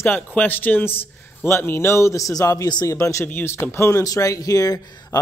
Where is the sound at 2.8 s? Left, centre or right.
Left.